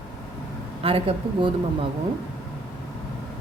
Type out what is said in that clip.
அரை கப்பு கோதுமை மாவும்.